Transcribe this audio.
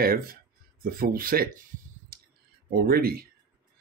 Have the full set already.